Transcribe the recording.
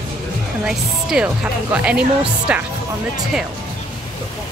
And they still haven't got any more staff on the till.